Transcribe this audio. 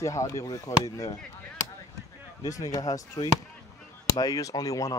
See how they record in there. This nigga has three, but I use only one.